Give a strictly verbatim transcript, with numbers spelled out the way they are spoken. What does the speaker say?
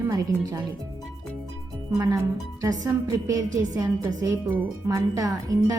మరిగించాలి. మనం రసం ప్రిపేర్ చేసేంతసేపు మంట ఇందాక.